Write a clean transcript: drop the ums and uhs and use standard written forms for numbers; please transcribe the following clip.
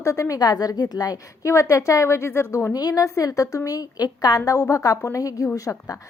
तर मी गाजर घेतला आहे, किंवा त्याच्याऐवजी जर दोन्ही नसेल तर तुम्ही एक कांदा उभा कापूनही घेऊ शकता.